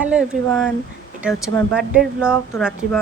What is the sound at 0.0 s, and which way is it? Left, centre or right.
Speech, centre.